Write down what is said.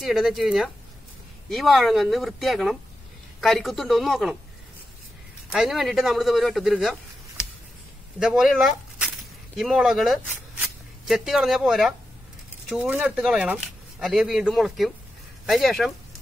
ചെയ്യേണ്ടതെന്ന് വെച്ച് കഴിഞ്ഞാൽ ഈ വാഴങ്ങന്ന് വൃത്തിയാക്കണം, കരിക്കുത്തുണ്ടോ എന്ന് നോക്കണം. അതിന് വേണ്ടിയിട്ട് നമ്മളിതുപോലെ വെട്ടത്തിയെടുക്കുക. ഇതേപോലെയുള്ള ഈ മുളകൾ ചെത്തി കളഞ്ഞാൽ പോരാ, ചൂഴ്ന്നെടുത്ത് കളയണം, അല്ലെങ്കിൽ വീണ്ടും മുളയ്ക്കും. അതിനുശേഷം